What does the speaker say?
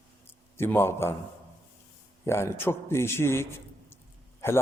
Dimağdan. Yani çok değişik.